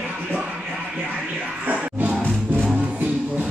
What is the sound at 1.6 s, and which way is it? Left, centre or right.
Music, right.